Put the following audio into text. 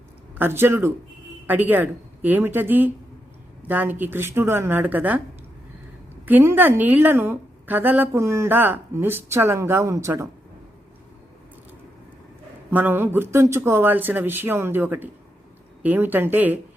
అర్జునుడు అడిగాడు, ఏమిటది? దానికి కృష్ణుడు అన్నాడు కదా, కింద నీళ్లను కదలకుండా నిశ్చలంగా ఉంచడం. మనం గుర్తుంచుకోవాల్సిన విషయం ఉంది ఒకటి, ఏమిటంటే